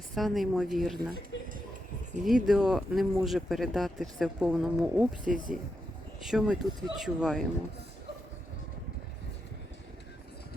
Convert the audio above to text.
Краса неймовірна. Відео не може передати все в повному обсязі, що ми тут відчуваємо.